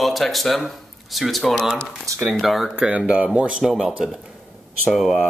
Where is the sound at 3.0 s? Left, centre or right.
Right; by 5.1 s centre.